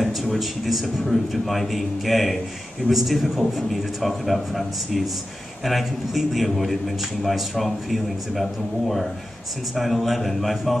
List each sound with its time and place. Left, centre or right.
0.0 s a man's voice: centre